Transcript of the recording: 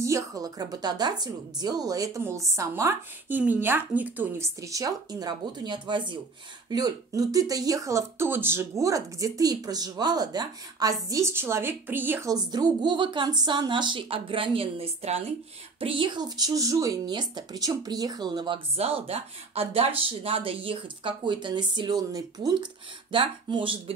Ехала к работодателю, делала это, мол, сама, и меня никто не встречал и на работу не отвозил. Лёль, ну ты-то ехала в тот же город, где ты и проживала, да, а здесь человек приехал с другого конца нашей огроменной страны, приехал в чужое место, причем приехал на вокзал, да, а дальше надо ехать в какой-то населенный пункт, да, может быть,